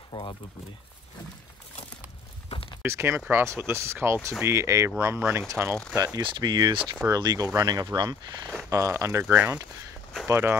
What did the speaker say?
Probably. We just came across what this is called to be a rum running tunnel that used to be used for illegal running of rum underground. But